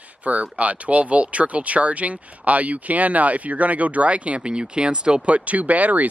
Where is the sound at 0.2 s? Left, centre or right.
Right.